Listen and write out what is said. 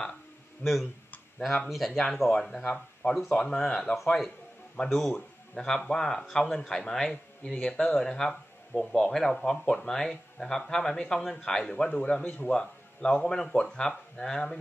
1นะครับมีสัญญาณก่อนนะครับ พอลูกศรมาเราค่อยมาดูนะครับว่าเข้าเงื่อนไขไหม indicator นะครับบ่งบอกให้เราพร้อมกดไหมนะครับ ถ้ามันไม่เข้าเงื่อนไขหรือว่าดูแล้วไม่ชัวร์เราก็ไม่ต้องกดครับนะไม่